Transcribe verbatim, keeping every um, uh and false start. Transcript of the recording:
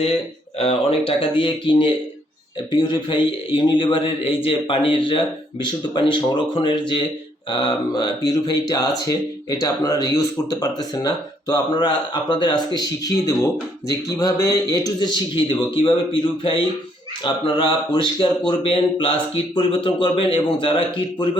আহ, অনেক টাকা দিয়ে কিনে পিউরিফাই ইউনিলিভারের এই যে পানির বিশুদ্ধ পানি সংরক্ষণের যে পিউরিফাইটা আছে, এটা আপনারা ইউজ করতে পারতেছেন না। তো আপনারা আপনাদের আজকে শিখিয়ে দেব যে কিভাবে, এ টু জেড শিখিয়ে দেবো কিভাবে পিউরিফাই আপনারা পরিষ্কার করবেন, প্লাস কিট পরিবর্তন করবেন এবং যারা কিট পরিবর্তন।